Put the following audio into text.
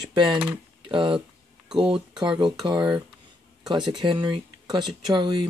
Ben, Gold Cargo Car, Classic Henry, Classic Charlie.